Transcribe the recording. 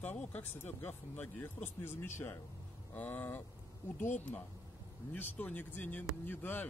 Того, как сидят гаффы на ноге. Я их просто не замечаю. Удобно, ничто нигде не давит.